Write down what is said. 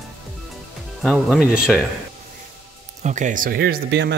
Well, let me just show you. Okay, so here's the BMS